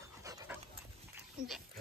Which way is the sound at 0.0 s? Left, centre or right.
Centre.